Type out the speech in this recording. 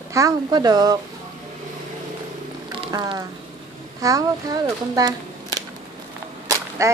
Tháo không có được. Tháo được không ta?